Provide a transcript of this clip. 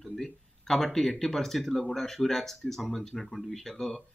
ఉంటుంది. కాబట్టి ఎట్టి పరిస్థితుల్లో కూడా షూ ర్యాక్స్కి సంబంధించినటువంటి విషయాల్లో.